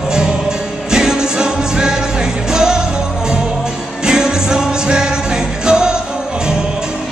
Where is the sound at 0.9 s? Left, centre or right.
Centre.